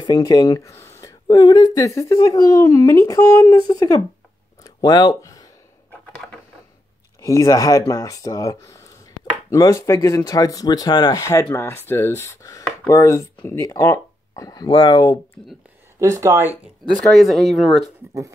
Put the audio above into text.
Thinking, what is this? Is this like a little Minicon? This is like a... Well, he's a headmaster. Most figures in Titans Return are headmasters, whereas well, this guy isn't even.